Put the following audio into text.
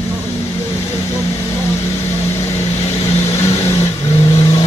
(no speech)